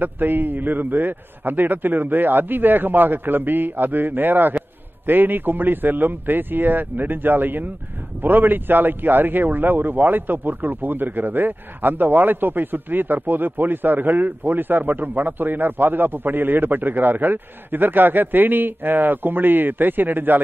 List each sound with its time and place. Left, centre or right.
0.0 s a man's voice: right